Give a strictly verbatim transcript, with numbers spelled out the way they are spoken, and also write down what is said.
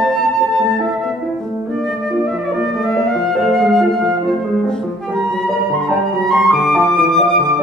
(no speech)